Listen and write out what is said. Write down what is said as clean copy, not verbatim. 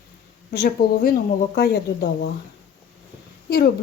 Вже половину молока я додала. І роблю.